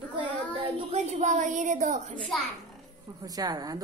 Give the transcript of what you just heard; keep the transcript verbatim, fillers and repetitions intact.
दुकानचे बाबा गेले दवाखान्यात. हुशार.